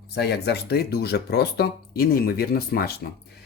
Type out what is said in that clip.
Все, як завжди, дуже просто і неймовірно смачно.